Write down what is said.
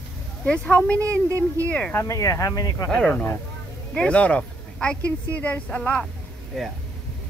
There's how many in them here? How many? Yeah, how many crocodiles? I don't know. A lot of. I can see there's a lot. Yeah.